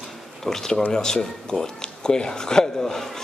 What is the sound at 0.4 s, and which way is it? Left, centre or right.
A man's voice, centre.